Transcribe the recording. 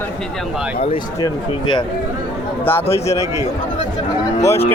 Friesian ভাই। Holstein Friesian. দাঁত হয়েছে নাকি? বয়স?